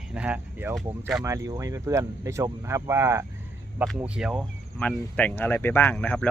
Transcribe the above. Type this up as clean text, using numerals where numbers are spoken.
นะฮะเดี๋ยวผมจะมารีวิวให้เพื่อนๆได้ชมนะครับว่า บักงูเขียวมันแต่งอะไรไปบ้างนะครับ